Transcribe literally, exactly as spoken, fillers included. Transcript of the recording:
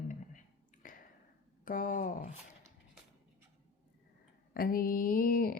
ก็ อันนี้